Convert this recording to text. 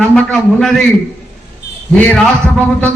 నమ్మకం ఉన్నది. ఈ రాష్ట్ర ప్రభుత్వం.